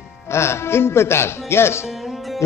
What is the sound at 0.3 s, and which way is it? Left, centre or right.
Speech, left.